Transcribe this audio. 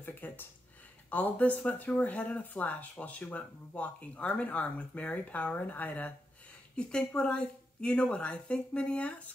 All this went through her head in a flash while she went walking arm in arm with Mary Power and Ida. You know what I think?" Minnie asked.